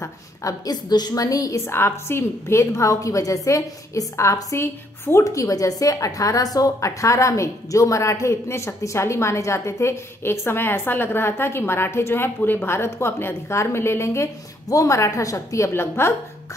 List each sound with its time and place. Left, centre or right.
0.0 s a woman's voice: left
1.7 s a woman's voice: left